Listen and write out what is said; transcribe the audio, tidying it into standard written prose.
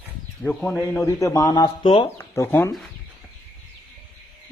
যখন এই নদীতে বান আসতো তখন।